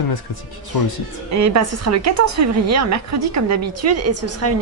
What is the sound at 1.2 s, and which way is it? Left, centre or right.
A woman's voice, right.